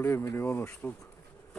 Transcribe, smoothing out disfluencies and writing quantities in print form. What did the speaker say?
Более миллиона штук.